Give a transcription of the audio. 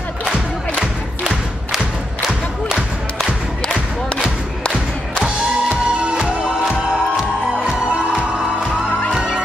Какую? Я не помню.